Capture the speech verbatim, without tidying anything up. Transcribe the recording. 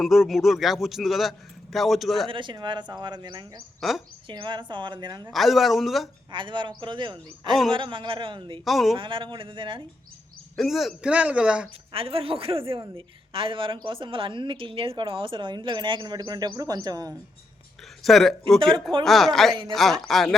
రెండు రోజులు మూడు రోజులు గ్యాప్ వచ్చింది కదా, తేవచ్చు కదా. అందులో శనివారం సోమవారం తినంగా. ఆ? శనివారం సోమవారం తినంగా. ఆదివారం ఉందిగా. ఆదివారం ఒక్కరోజే ఉంది. ఆదివారం మంగళవారం ఉంది. అవును. మంగళవారం కూడా ఎందుకు తినాలి? ఎందుకు తినాలి కదా. ఆదివారం ఒక్కరోజే ఉంది. ఆదివారం కోసం మళ్ళీ అన్ని క్లీన్ చేసుకోవడం అవసరం. ఇంట్లో వినాయకుని పెట్టుకునేటప్పుడు కొంచెం సరే, ఓకే. ఇంతవరకు కోడిగుడ్డు కూడా ఆ, ఆ, అయింది. ఆ, ఆ,